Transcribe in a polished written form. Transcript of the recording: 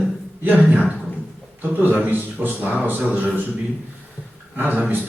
ягнятком. Тобто замість осла, осел жив собі, а замість